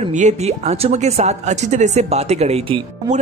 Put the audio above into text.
मिये भी आचुमा के साथ अच्छी तरह से बातें कर रही थी।